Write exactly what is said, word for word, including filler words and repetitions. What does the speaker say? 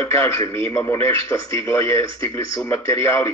Kažem, mi imamo nešto, stigla je, stigli su materijali.